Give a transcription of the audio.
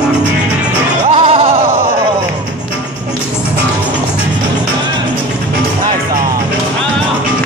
(no speech)